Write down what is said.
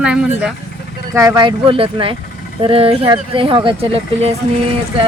नाही म्हणलं, काय वाईट बोलत नाही. तर ह्या ह्या लपिलेसनी.